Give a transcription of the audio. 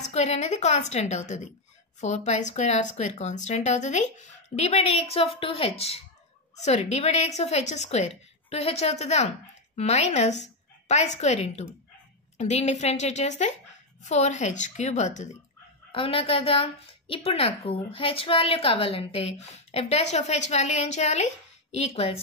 Square అనేది constant అవుతుంది. Four pi square r square constant అవుతుంది. D by dx of two h, sorry, d by dx of h square two h అవుతుందా? Minus pi square into దీన్ని differentiate చేస్తే four H cube అవుతుంది, అవునా కదా? ఇప్పుడు నాకు హెచ్ వాల్యూ కావాలంటే f dash of h value ఏం చేయాలి? ఈక్వల్స్.